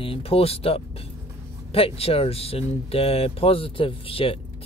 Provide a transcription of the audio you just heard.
Post up pictures and positive shit.